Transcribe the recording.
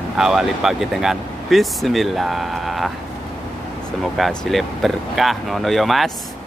Awali pagi dengan bismillah. Semoga hasilnya berkah ngono ya, Mas.